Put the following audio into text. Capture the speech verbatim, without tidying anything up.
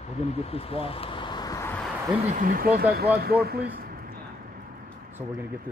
We're gonna get this washed. Indy, can you close that garage door, please? So we're gonna get this.